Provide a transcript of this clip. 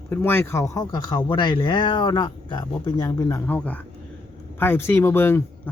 เพิ่นบ่ให้เข้าเฮาก็เข้าบ่ได้แล้วเนาะก็บ่เป็นหยังพี่น้องเฮาก็ พา FC มาเบิ่ง